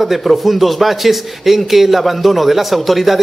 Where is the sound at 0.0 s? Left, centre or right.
Centre.